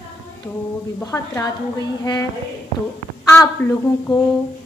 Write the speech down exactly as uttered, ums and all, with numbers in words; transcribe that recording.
तो अभी बहुत रात हो गई है, तो आप लोगों को।